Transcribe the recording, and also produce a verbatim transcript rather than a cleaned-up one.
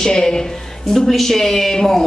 In duplice modo.